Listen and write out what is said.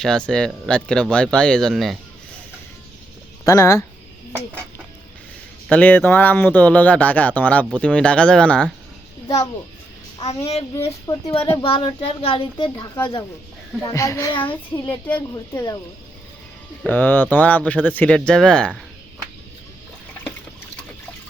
আছে, রাত করে ভয় পাই এই জন্যে, তাই না? জি। তাহলে তোমার আম্মু তো হলো গা ঢাকা, তোমার আব্বু, তুমি ঢাকা যাবে না? যাব আমি বৃহস্পতিবারে 12টার গাড়িতে ঢাকা যাব। ঢাকা যেয়ে আমি সিলেটে ঘুরতে যাব। ও, তোমার আব্বুর সাথে সিলেট যাবে?